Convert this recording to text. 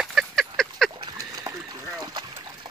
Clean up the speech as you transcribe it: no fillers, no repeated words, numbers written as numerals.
Good girl.